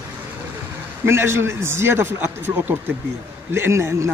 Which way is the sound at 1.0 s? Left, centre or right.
Right.